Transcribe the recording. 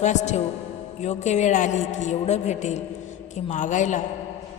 विश्वास ठेव, योग्य वेळ आली की एवढं भेटेल की मागायला.